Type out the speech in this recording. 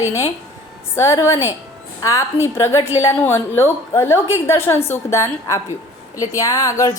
કરીને સર્વને આપની પ્રગટ લીલાનું અલૌકિક દર્શન સુખદાન આપ્યું. એટલે ત્યાં આગળ.